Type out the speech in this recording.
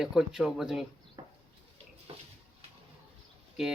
દેખો જ છો બધું કે.